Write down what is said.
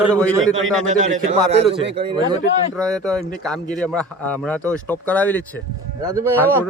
વહીવટી તંત્ર અમે જે લિખિતમાં આપેલું છે, વહીવટી તંત્રએ તો એમની કામગીરી હમણાં તો સ્ટોપ કરાવેલી જ છે. હાલ.